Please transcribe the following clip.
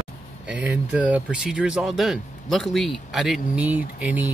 And the procedure is all done. Luckily, I didn't need any